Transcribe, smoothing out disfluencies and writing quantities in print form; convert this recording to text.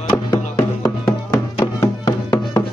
(no speech)